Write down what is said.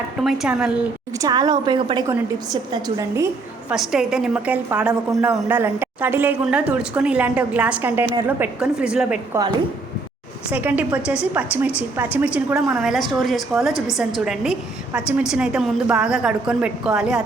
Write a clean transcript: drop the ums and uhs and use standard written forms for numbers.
Back to my channel. మీకు చాలా ఉపయోగపడే కొన్ని టిప్స్ చెప్తా చూడండి. ఫస్ట్ అయితే నిమ్మకాయలు పాడవకుండా ఉండాలంటే తడి లేకుండా తుడుచుకొని ఇలాంటి ఒక గ్లాస్ కంటైనర్లో పెట్టుకొని ఫ్రిడ్జ్లో పెట్టుకోవాలి. సెకండ్ టిప్ వచ్చేసి పచ్చిమిర్చి. పచ్చిమిర్చిని కూడా మనం ఎలా స్టోర్ చేసుకోవాలో చూపిస్తాను చూడండి. పచ్చిమిర్చిని అయితే ముందు బాగా కడుక్కొని పెట్టుకోవాలి. ఆ